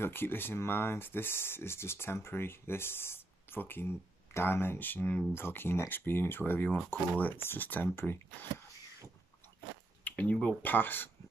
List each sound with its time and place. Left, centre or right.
0.0 s speech: left
10.0 s a sound: centre
10.6 s speech: left